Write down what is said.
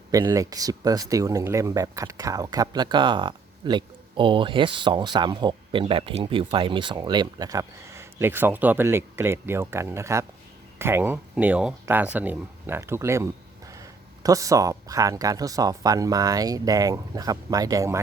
เป็นเหล็ก chipper steel 1 เล่มแบบขัดขาวครับ แล้วก็เหล็ก OH 236เป็นแบบทิ้งผิวไฟมี 2 เล่มนะครับ เหล็ก 2 ตัวเป็นเหล็กเกรดเดียวกันนะครับ แข็งเหนียวต้านสนิมนะทุกเล่ม ทดสอบผ่านการทดสอบฟันไม้แดงนะครับ ไม้แดงไม้